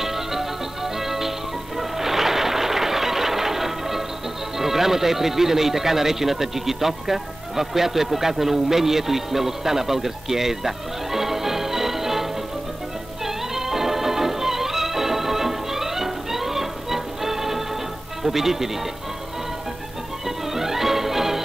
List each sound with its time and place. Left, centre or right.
0.0 s music: centre
4.6 s speech: centre
13.6 s music: centre
18.2 s speech: centre
20.2 s music: centre